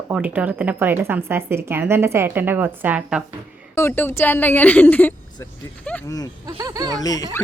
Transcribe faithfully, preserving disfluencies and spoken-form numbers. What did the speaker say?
ഓഡിറ്റോറിയത്തിന്റെ പുറകിൽ സംസാരിച്ചിരിക്കുകയാണ്. ഇതെന്റെ ചേട്ടന്റെ കൊച്ചാട്ടോ. യൂട്യൂബ് ചാനൽ എങ്ങനെയുണ്ട്?